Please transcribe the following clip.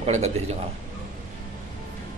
पकड़ेगा देह जंगाल।